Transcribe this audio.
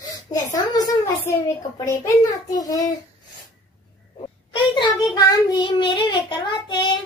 जैसा मौसम वैसे वे कपड़े पहनाते हैं। कई तरह के काम भी मेरे वे करवाते।